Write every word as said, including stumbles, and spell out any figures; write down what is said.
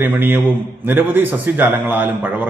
രമണീയവും നിരവധി സസ്യജാലങ്ങളാലും പഴവർഗ്ഗ.